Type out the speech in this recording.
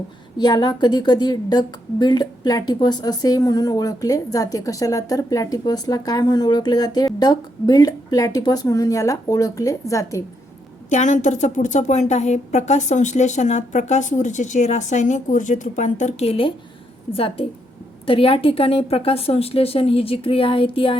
याला कधीकधी duck billed प्लॅटिपस असे म्हणून ओळखले जाते. कशाला? तर प्लॅटिपसला काय म्हणून ओळखले जाते? डक बिल्ड प्लॅटिपस म्हणून याला ओळखले जाते. त्यानंतरचा पुढचा पॉईंट आहे, प्रकाश संश्लेषणात प्रकाश ऊर्जेचे रासायनिक ऊर्जेत रूपांतर केले जाते. तर या ठिकाणी प्रकाश संश्लेषण ही जी क्रिया आहे ती आहे.